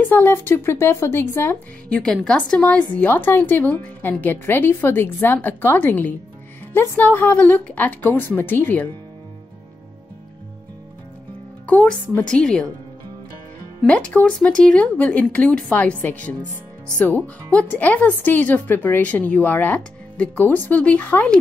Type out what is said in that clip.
Are left to prepare for the exam, you can customize your timetable and get ready for the exam accordingly. Let's now have a look at course material. Course material. MET course material will include 5 sections. So, whatever stage of preparation you are at, the course will be highly